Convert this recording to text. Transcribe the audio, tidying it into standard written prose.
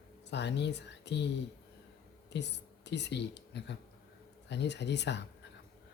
สายนี้สายที่ 4นะครับ สายนี้สายที่3นะครับ